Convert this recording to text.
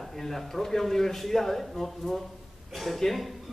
En las propias universidades no se tienen.